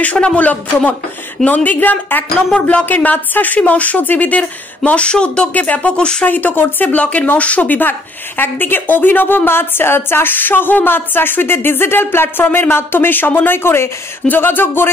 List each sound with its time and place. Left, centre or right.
0.0 s speech: centre
6.2 s a woman's voice: left